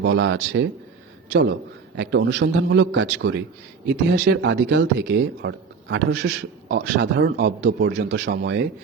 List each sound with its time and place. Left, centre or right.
0.0 s speech: right